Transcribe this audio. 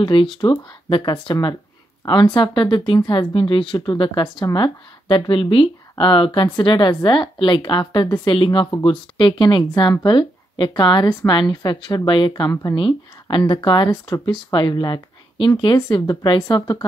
Reach to the customer. Once after the things has been reached to the customer, that will be considered as a like after the selling of goods. Take an example, a car is manufactured by a company and the car is rupees 5 lakh. In case if the price of the car